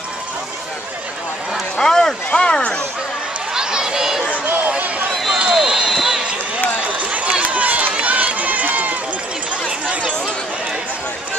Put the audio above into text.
Turn, turn!